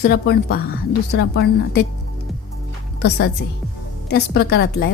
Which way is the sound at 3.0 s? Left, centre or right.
Left.